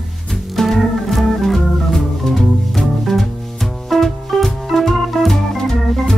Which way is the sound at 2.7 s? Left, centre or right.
Centre.